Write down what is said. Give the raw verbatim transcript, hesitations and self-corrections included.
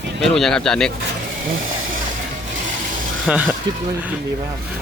เมนูหยังครับจานเน็ก คิดว่าจะกินดีป่ะครับ